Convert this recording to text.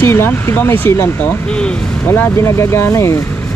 Sealant, di ba may sealant to? Wala, di nagagana eh.